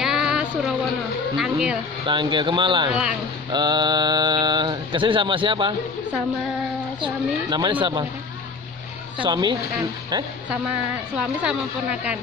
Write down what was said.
Ya, Surowono, Tangkil. Tangkil ke Malang. Malang. Kesini sama siapa? Sama suami. Namanya siapa? Suami? Sama suami sama ponakan.